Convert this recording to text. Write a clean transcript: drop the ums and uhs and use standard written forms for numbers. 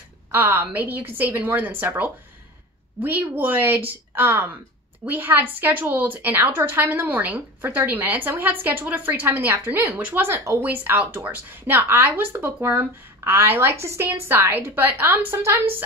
Maybe you could say even more than several. We had scheduled an outdoor time in the morning for 30 minutes, and we had scheduled a free time in the afternoon, which wasn't always outdoors. Now, I was the bookworm. I like to stay inside, but sometimes